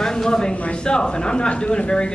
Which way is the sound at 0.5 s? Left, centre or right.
Left.